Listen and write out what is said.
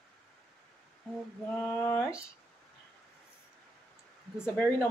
Oh gosh. Because a very